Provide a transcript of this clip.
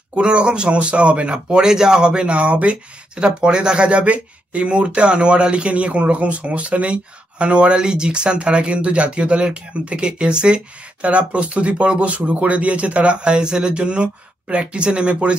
কোনো রকম সমস্যা হবে না। পরে যা হবে না হবে সেটা পরে দেখা যাবে। এই মুহূর্তে আনোয়ার আলীকে নিয়ে কোনো রকম সমস্যা নেই। আনোয়ার আলী, জিকসন তারা কিন্তু জাতীয় দলের ক্যাম্প থেকে এসে তারা প্রস্তুতি পর্ব শুরু করে দিয়েছে। তারা আইএসএল এর জন্য প্র্যাকটিসে নেমে পড়েছে।